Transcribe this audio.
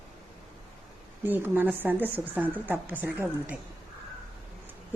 నీకు మనశ్శాంతి సుఖశాంతులు తప్పనిసరిగా ఉంటాయి.